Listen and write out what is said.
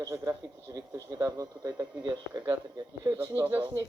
Że graffiti, czyli ktoś niedawno tutaj taki, wiesz, gagatek jakiś Czy nikt nas nie